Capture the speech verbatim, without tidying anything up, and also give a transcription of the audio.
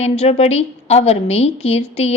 என்றபடி அவர் மெய்க் கீர்த்தியை.